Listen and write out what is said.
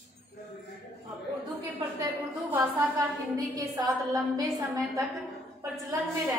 उर्दू के प्रति उर्दू भाषा का हिंदी के साथ लंबे समय तक प्रचलन में।